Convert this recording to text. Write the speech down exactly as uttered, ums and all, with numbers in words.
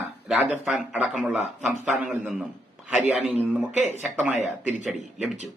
രാജസ്ഥാൻ അടക്കമുള്ള സംസ്ഥാനങ്ങളിൽ നിന്നും ഹരിയാനയിൽ നിന്നുമൊക്കെ ശക്തമായ തിരിച്ചടി ലഭിച്ചു.